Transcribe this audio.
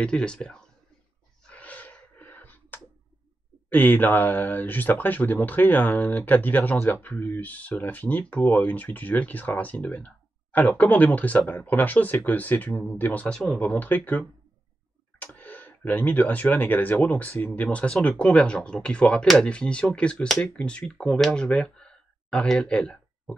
J'espère. Et là, juste après, je vais vous démontrer un cas de divergence vers plus l'infini pour une suite usuelle qui sera racine de n. Alors, comment démontrer ça? La première chose, c'est que c'est une démonstration, on va montrer que la limite de 1 sur n égale à 0, donc c'est une démonstration de convergence. Donc il faut rappeler la définition, qu'est-ce que c'est qu'une suite converge vers un réel L.